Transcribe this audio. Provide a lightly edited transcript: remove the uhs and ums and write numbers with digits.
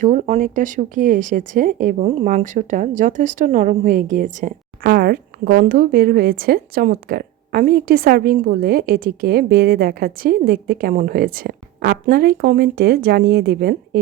ঝোল অনেকটা শুকিয়ে এসেছে এবং মাংসটা যথেষ্ট নরম হয়ে গিয়েছে আর গন্ধও বের হয়েছে চমৎকার। আমি একটি সার্ভিং বলে এটিকে বেড়ে দেখাচ্ছি দেখতে কেমন হয়েছে। আপনারাই কমেন্টে জানিয়ে দিবেন।